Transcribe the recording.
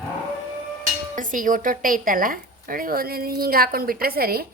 ಹೀಗೆ ಒಟ್ಟೊಟ್ಟೆ ಇತ್ತಲ್ಲ ನೋಡಿ, ಒಂದೊಂದು ಹಿಂಗೆ ಹಾಕೊಂಡು ಬಿಟ್ಟರೆ ಸರಿ.